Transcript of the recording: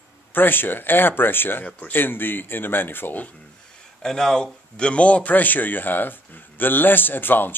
Pressure, air pressure in the manifold. And now the more pressure you have, the less advanced.